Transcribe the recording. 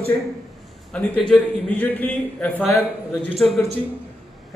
आनी तेजेर immediately FIR register करची.